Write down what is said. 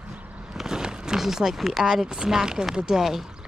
This is like the added snack of the day.